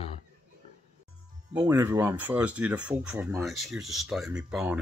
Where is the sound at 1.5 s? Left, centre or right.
Centre.